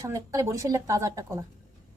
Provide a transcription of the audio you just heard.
সামনে কালে বরিশালের তাজা একটা কলা।